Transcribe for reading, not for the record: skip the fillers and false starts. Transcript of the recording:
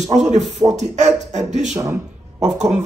It's also the 48th edition of